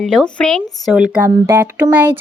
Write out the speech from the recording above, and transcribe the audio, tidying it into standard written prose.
Hello friends, welcome back to my